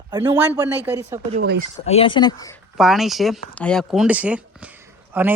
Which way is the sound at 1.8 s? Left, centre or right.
Left.